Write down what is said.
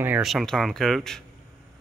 Here sometime, Coach.